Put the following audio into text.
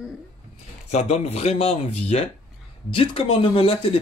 Ça donne vraiment envie, hein. Dites que mon omelette, elle est